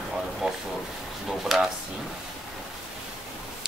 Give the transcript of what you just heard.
Ó, eu posso dobrar assim.